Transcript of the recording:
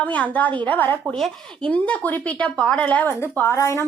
அந்தாதியில வரக்கூடிய இந்த குறிப்பிட்ட பாடலை வந்து பாராயணம்.